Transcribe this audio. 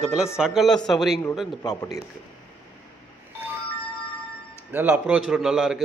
பக்கத்தில் சகல சௌகரியங்களோட இந்த ப்ராப்பர்ட்டி இருக்குது. நல்ல அப்ரோச் ரோடு நல்லா இருக்குது.